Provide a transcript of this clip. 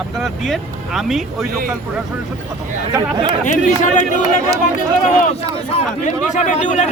আপনারা দিয়ে আমি ওই লোকাল প্রশাসনের সাথে কথা বলবো। এমপি সাহেবের ডিউ লেটার বাতিল করা হোক। এমপি সাহেবের ডিউ।